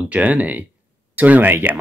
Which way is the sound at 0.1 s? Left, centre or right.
Right.